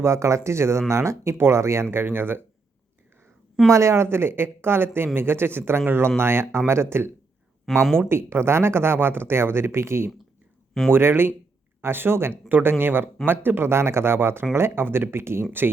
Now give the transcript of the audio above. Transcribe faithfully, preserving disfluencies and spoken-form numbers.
Collect ചെയ്തതെന്നാണ് ഇപ്പോൾ അറിയാൻ കഴിഞ്ഞത്. മലയാളത്തിലെ എക്കാലത്തെയും മികച്ച ചിത്രങ്ങളിലൊന്നായ അമരത്തിൽ മമ്മൂട്ടി പ്രധാന കഥാപാത്രത്തെ അവതരിപ്പിക്കുകയും മുരളി, അശോകൻ തുടങ്ങിയവർ മറ്റ് പ്രധാന കഥാപാത്രങ്ങളെ അവതരിപ്പിക്കുകയും ചെയ്യും.